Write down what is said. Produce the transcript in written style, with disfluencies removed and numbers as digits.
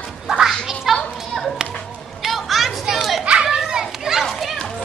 I told you. No, I'm still.